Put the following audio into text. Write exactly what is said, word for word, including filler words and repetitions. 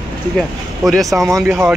ठीक है। और ये सामान भी हार्ड।